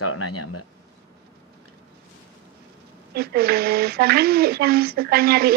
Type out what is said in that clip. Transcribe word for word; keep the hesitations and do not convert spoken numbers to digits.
Kalau nanya, Mbak. Itu sama yang suka nyari.